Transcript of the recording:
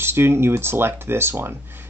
Student, you would select this one.